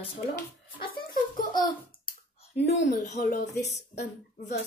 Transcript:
Holo. I think I've got a normal holo of this reverse.